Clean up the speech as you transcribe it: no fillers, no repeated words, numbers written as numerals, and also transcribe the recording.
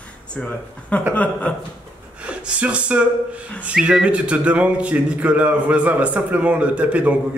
C'est vrai. Sur ce, si jamais tu te demandes qui est Nicolas Voisin, va simplement le taper dans Google.